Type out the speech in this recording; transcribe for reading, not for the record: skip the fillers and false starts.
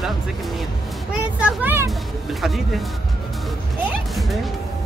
لا امسك منيح. وين صغير؟ بالحديدة. إيه؟ إيه.